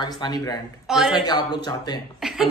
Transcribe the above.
Pakistani brand, जैसा कि आप लोग चाहते हैं।